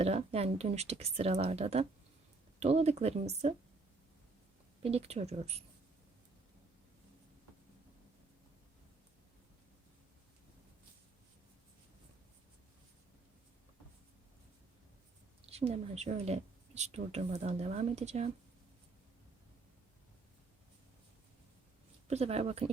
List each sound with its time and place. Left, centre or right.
0.0 s speech: centre
4.8 s speech: centre
15.4 s speech: centre
22.0 s speech: centre